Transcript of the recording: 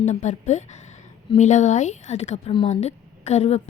பருப்பு, மிளகாய், அதுக்கப்புறமா வந்து கருவேப்பிலை.